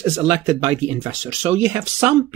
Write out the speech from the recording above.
Is elected by the investor. So you have some